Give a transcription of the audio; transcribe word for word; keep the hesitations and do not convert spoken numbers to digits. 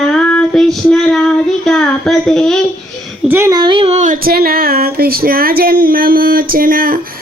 కృష్ణ రాధికాపతే జన విమోచన కృష్ణ జన్మమోచన.